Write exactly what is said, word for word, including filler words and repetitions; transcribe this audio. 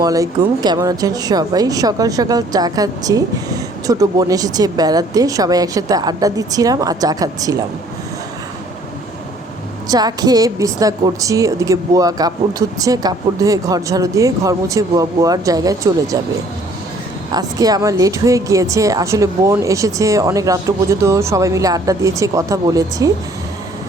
আলাইকুম, কেমন আছেন সবাই? সকাল সকাল চা খাচ্ছি। ছোট বোন এসেছে বেড়াতে, সবাই একসাথে আড্ডা দিচ্ছিলাম আর চা খাচ্ছিলাম। চা খেয়ে বিছনা করছি, ওদিকে বুয়া কাপড় ধুচ্ছে, কাপড় ধুয়ে ঘর ঝাড়ু দিয়ে ঘর মুছে বুয়া বুয়ার জায়গায় চলে যাবে। আজকে আমার লেট হয়ে গিয়েছে, আসলে বোন এসেছে অনেক রাত্র পর্যন্ত সবাই মিলে আড্ডা দিয়েছে, কথা বলেছি।